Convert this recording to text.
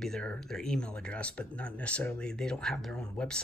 Their email address, but not necessarily, they don't have their own website.